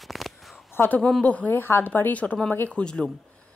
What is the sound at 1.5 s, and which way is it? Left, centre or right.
Speech, left.